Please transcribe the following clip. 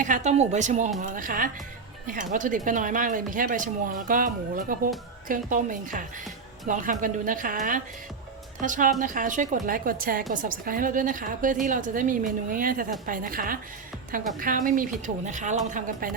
นะคะต้มหมูใบชะมวงของเรานะคะ นี่ค่ะวัตถุดิบก็น้อยมากเลยมีแค่ใบชะมวงแล้วก็หมูแล้วก็พวกเครื่องต้มเองค่ะ ลองทำกันดูนะคะ ถ้าชอบนะคะช่วยกดไลค์กดแชร์กด subscribe ให้เราด้วยนะคะ เพื่อที่เราจะได้มีเมนูง่ายๆถัดๆไปนะคะทำกับข้าวไม่มีผิดถูกนะคะ ลองทำกันไป